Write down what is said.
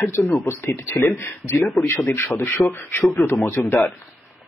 জন্য উপস্থিত ছিলেন জেলা পরিষদের সদস্য সুব্রত মজুমদার।